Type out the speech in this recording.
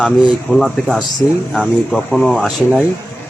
আমি এই খুলনা থেকে আসছি, আমি কখনো আসি নাই।